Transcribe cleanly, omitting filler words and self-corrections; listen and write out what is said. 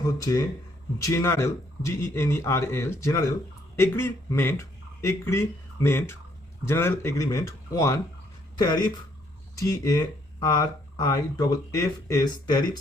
হচ্ছে general, GENERL, general agreement, general agreement on tariff, TARIFFS, tariffs।